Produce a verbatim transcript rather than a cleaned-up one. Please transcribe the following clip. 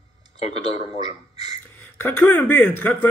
koliko dobro možemo. Kakav je ambijent, kakva je